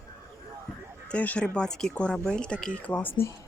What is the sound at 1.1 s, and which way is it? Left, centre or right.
Speech, centre.